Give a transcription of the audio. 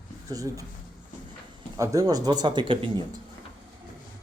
Скажіть, а де ваш 20-й кабінет?